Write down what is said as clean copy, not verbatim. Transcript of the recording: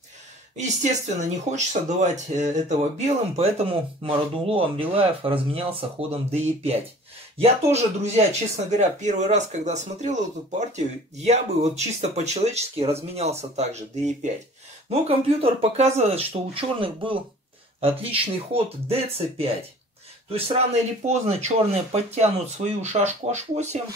Естественно, не хочется давать этого белым, поэтому Мурадулло Амриллаев разменялся ходом de5. Я тоже, друзья, честно говоря, первый раз, когда смотрел эту партию, я бы вот чисто по-человечески разменялся также de5. Но компьютер показывает, что у черных был отличный ход dc5. То есть рано или поздно черные подтянут свою шашку h8.